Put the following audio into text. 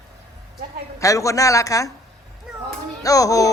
ใครเป็นคนน่ารักคะ โอ้โห